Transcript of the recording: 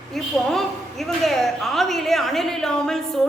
இப்போ இவங்க ஆவியிலே அனல் இல்லாமல்.